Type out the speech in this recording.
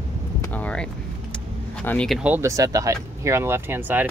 All right. You can hold to set the height here on the left-hand side.